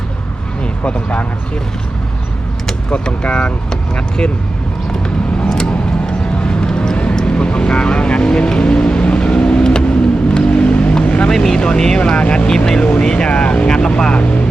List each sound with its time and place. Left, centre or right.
2.9 s speech: left
5.0 s vehicle: centre
11.3 s speech: centre